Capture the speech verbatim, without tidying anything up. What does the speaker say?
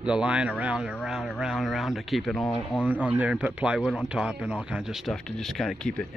the line around and around and around and around to keep it all on, on there, and put plywood on top and all kinds of stuff to just kind of keep it.